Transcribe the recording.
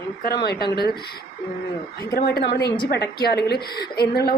ഭയങ്കരമായിട്ട് നമ്മൾ നെഞ്ച് പിടയ്ക്കുക അല്ലെങ്കിൽ എന്നുള്ള.